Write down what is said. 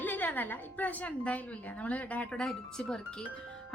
ഇല്ല എന്നല്ല, ഇപ്രാവശ്യം എന്തായാലും ഇല്ല. നമ്മൾ ഡാറ്റോടെ അരിച്ച് പെറുക്കി.